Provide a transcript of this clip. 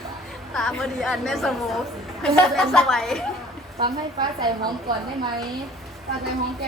ตาบดีอันแม่สมูไม่ใช่แม่สวัย ฟังให้ฟ้าใสหอมก่อนได้ไหม ฟ้าใสหอมแก้